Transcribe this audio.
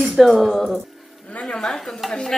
Un año más con tu jersey.